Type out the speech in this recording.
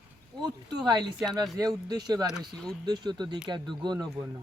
ও তো পাইলিছি, আমরা যে উদ্দেশ্যে বার অইছি, ও উদ্দেশ্য তো দেখিয়া দুগুণ বনো।